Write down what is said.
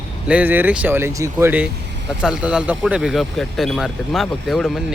लय जे रिक्षावाल्यांची खोडे का चालता चालता कुठे बी गप टन मारतात. मा फक्त एवढं म्हणणे.